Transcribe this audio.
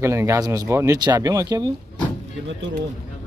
Gazimiz bor. Necha объем, aka, bu? 24 10.